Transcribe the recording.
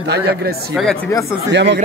Taglia aggressivo. Ragazzi, mi ha sostituito.